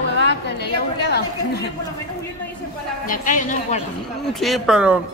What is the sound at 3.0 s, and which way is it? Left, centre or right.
Speech, left.